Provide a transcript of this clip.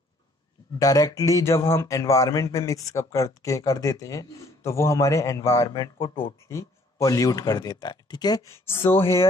Directly जब हम environment में मिक्स अप करके कर देते हैं तो वो हमारे एनवायरनमेंट को टोटली पॉल्यूट कर देता है, ठीक है। So here.